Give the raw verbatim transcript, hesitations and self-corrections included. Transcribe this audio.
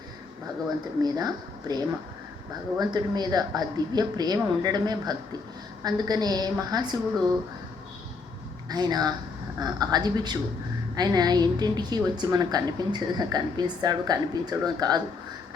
భగవంతుడి మీద ప్రేమ, భగవంతుడి మీద ఆ దివ్య ప్రేమ ఉండడమే భక్తి. అందుకనే మహాశివుడు ఆయన ఆది భిక్షువు. ఆయన ఇంటింటికి వచ్చి మనకు కనిపించ కనిపిస్తాడు, కనిపించడం కాదు.